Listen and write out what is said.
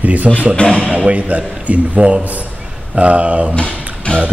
It is also done in a way that involves the